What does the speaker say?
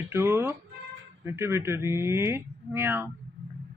मिठू मिठू मिठू री म्याव.